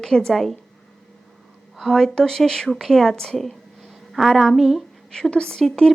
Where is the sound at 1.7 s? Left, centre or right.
Centre.